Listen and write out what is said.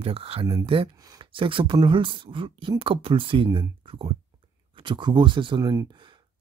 남자가 가는데 색소폰을 힘껏 불 수 있는 그곳. 그렇죠. 그곳에서는.